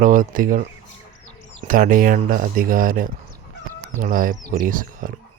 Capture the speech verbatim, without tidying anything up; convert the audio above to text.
പ്രവൃത്തികൾ തടയേണ്ട അധികാരികളായ പോലീസുകാർ.